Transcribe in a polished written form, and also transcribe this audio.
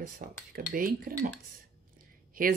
Olha só, fica bem cremosa.